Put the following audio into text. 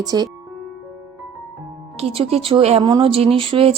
কিছু কিছু এমনও জিনিস রয়েছে।